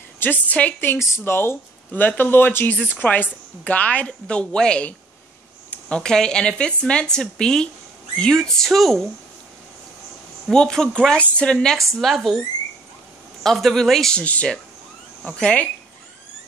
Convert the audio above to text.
Just take things slow. Let the Lord Jesus Christ guide the way. Okay? And if it's meant to be, you too will progress to the next level of the relationship. Okay?